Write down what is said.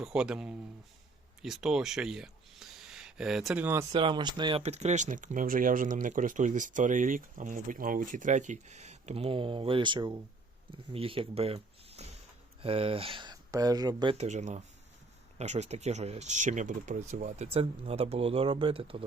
Виходимо із того, що є. Це 12-рамочний підкришник, я вже ним не користуюсь десь вторий рік, а мабуть, і третій. Тому вирішив їх якби переробити вже на щось таке, з чим я буду працювати. Це треба було доробити, то.